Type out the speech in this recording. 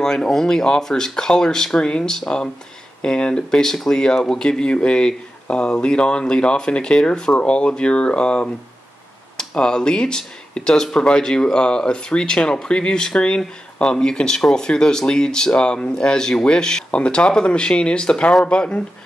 Line only offers color screens, and basically will give you a lead on, lead off indicator for all of your leads. It does provide you a 3-channel preview screen. You can scroll through those leads as you wish. On the top of the machine is the power button.